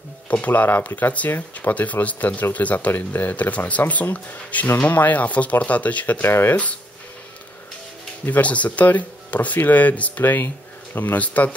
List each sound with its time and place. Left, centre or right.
0.3 s speech: left
6.2 s speech: left
8.3 s speech: left